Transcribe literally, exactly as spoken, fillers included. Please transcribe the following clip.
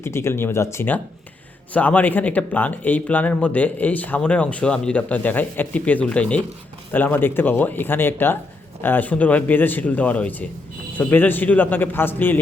Critical নিয়মে যাচ্ছি না। সো আমার এখানে একটা প্ল্যান, এই প্ল্যানের মধ্যে এই সামনের অংশ আমি যদি আপনাদের দেখাই, একটি পেজ উল্টাই নেই, তাহলে আমরা দেখতে পাবো এখানে একটা সুন্দরভাবে বেজেল শিডিউল দেওয়া রয়েছে। সো বেজেল শিডিউল আপনাকে ফার্স্টলি।